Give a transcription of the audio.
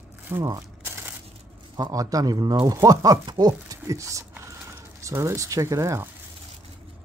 Alright. I don't even know why I bought this. So let's check it out.